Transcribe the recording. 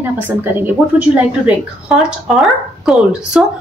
पसंद करेंगे? What would you like to drink, hot or cold? So